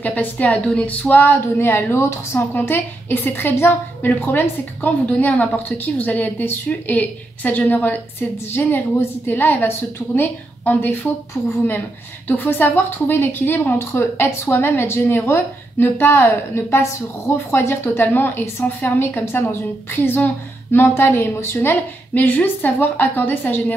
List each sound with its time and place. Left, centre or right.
0.0 s a woman's voice: left
5.0 s a woman's voice: left
12.3 s a woman's voice: left